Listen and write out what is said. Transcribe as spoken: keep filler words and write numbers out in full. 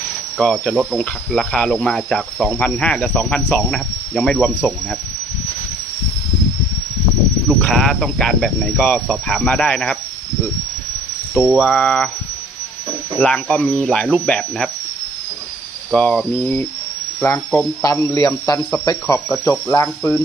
ก็จะลดลงราคาลงมาจาก สองพันห้าร้อยเหลือ สองพันสองร้อย นะครับ ยังไม่รวมส่งนะครับ ลูกค้าต้องการแบบไหนก็สอบถามมาได้นะครับ ตัว รางก็มีหลายรูปแบบนะครับ ก็มี รางกลมตันเหลี่ยมตันสเปคขอบกระจกรางปืน